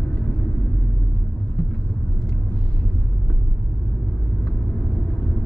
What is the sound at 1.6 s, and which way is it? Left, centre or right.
Vehicle, centre.